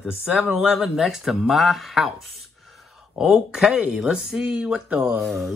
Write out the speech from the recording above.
The 7-Eleven next to my house. Okay, let's see what the